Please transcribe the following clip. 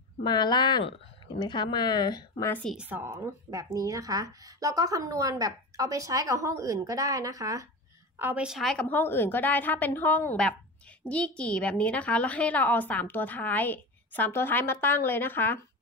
มาล่างเห็นไหมคะมา 4 2 แบบนี้นะคะเราก็คำนวณแบบเอาไปใช้กับห้องอื่นก็ได้นะคะ เอาไปใช้กับห้องอื่นก็ได้ ถ้าเป็นห้องแบบยี่กี่แบบนี้นะคะ แล้วให้เราเอา3ตัวท้าย3ตัวท้ายมาตั้งเลยนะคะ